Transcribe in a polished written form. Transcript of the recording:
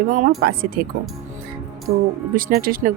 এবং আমার পাশে থেকো। তো বিছনা টিছনা।